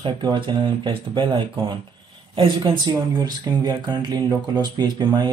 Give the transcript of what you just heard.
Subscribe to our channel and press the bell icon. As you can see on your screen, we are currently in localhost phpMyAdmin.